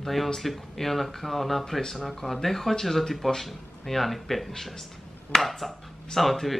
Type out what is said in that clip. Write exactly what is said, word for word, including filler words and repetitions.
Da imam sliku. I ona kao napravi se onako, a gde hoćeš da ti pošljem? A ja ni pet ni šest. WhatsApp. Samo ti.